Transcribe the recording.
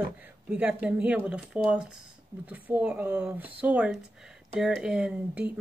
We got them here with the Four of Swords. They're in deep